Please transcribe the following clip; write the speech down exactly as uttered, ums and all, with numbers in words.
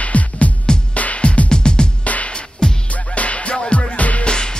Y'all ready for this?